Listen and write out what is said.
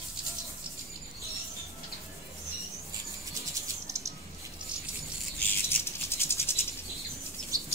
(no speech)